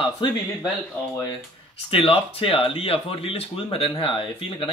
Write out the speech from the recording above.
Frivilligt valgt at stille op til at lige at få et lille skud med den her fine granat.